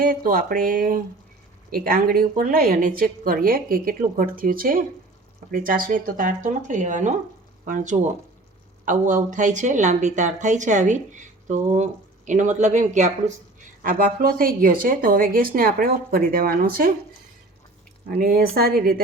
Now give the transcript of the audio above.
તો આપણે એક આંગળી ઉપર લઈ અને ચેક કરીએ કે કેટલું ઘટ થયું છે. આપણે ચાસણી તો તાર તો નથી લેવાનો, પણ જુઓ, આવું આવું થાય છે, લાંબી તાર થાય છે આવી. તો એનો મતલબ એમ કે આપણું આ બાફલો થઈ ગયો છે. તો હવે ગેસને આપણે ઓફ કરી દેવાનો છે અને સારી રીતે.